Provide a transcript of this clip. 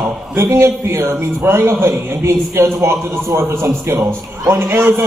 Living in fear means wearing a hoodie and being scared to walk to the store for some Skittles. Or in Arizona.